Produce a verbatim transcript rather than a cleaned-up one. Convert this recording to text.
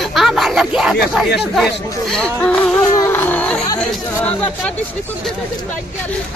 আমার লোক এত কষ্ট করে।